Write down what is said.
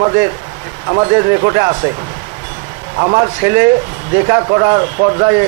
আমাদের রেকর্ডে আছে। আমার ছেলে দেখা করার পর্যায়ে।